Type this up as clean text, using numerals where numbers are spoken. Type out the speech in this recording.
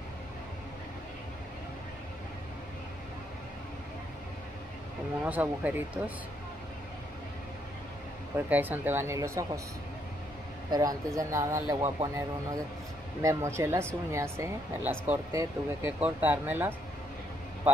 Como unos agujeritos, porque ahí son te van a ir los ojos. Pero antes de nada le voy a poner uno de... Me moché las uñas, ¿eh? Me las corté, tuve que cortármelas.